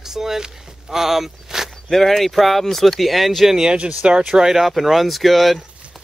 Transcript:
Excellent. Never had any problems with the engine. The engine starts right up and runs good.